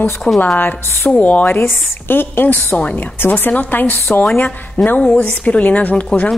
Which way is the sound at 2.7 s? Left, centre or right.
Left.